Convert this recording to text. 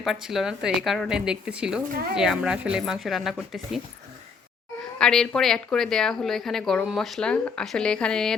পারছিল না, তো এই কারণে দেখতেছিল যে আমরা আসলে মাংস রান্না করতেছি। আর এরপরে অ্যাড করে দেওয়া হলো এখানে গরম মশলা। আসলে এখানে